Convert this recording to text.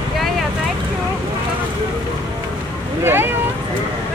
Yeah, thank you. Yeah.